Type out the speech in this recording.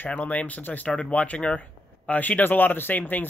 Channel name since I started watching her. She does a lot of the same things.